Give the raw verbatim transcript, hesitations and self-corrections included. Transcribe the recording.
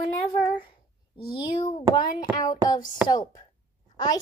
Whenever you run out of soap. I